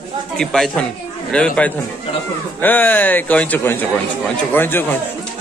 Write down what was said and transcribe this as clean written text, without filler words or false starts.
କି ପାଇଥନ, ଏଇଟା ବି ପାଇଥନ। ଏ କଇଁଚ କଇଁଚ କଇଁଚ କଇଁଚ କଇଁଚ କଇଁଚ।